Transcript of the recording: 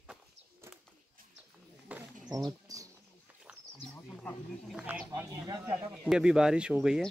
और अभी बारिश हो गई है।